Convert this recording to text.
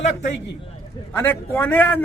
અલગ થઈ ગઈ અને કોને આ?